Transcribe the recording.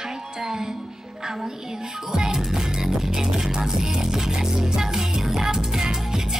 Hi Dad, I want you. Wait a minute, 이게 뭐지? 내 심장이.